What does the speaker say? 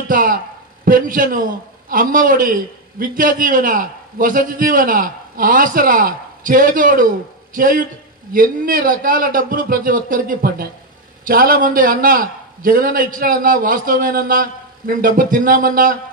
Pension, Amma Vodi, Vidya Deevena, Vasathi Deevena, ఆసరా, చేదోడు, చేయు, ఎన్ని రకాల డబ్బులు ప్రతి ఒక్కరికి పడ్డాయి. చాలామంది అన్నా జగనన్న ఇచ్చినాడన్నా వాస్తవమేనన్నా, మేము డబ్బు తిన్నామన్నా.